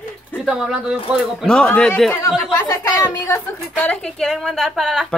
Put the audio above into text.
Sí, estamos hablando de un código No, de lo que pasa es que hay amigos suscriptores que quieren mandar para las